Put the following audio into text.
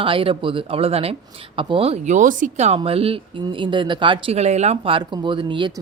ஆயிரப்போகுது, அவ்வளோதானே. அப்போது யோசிக்காமல் இந்த காட்சிகளையெல்லாம் பார்க்கும்போது நியத்.